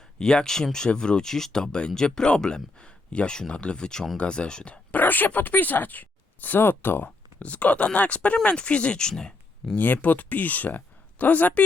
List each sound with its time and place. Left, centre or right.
0.2 s speech: centre
4.9 s speech: left
6.6 s speech: left; by 9.7 s centre
9.7 s speech: left